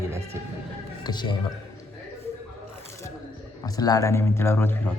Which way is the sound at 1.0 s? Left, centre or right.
Centre.